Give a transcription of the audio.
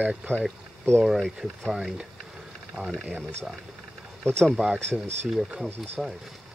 Backpack blower I could find on Amazon. Let's unbox it and see what comes inside.